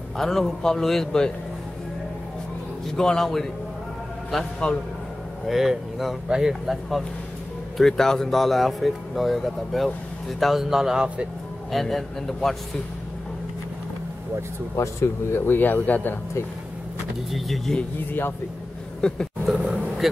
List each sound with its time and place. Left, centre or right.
0.2 s speech: centre
3.0 s a man's voice: centre
4.6 s a man's voice: centre
5.5 s speech: centre
7.7 s speech: centre
11.7 s speech: centre
14.8 s speech: left
15.4 s speech: left
17.3 s speech: centre
18.9 s roaring cats: centre
19.6 s a sound: right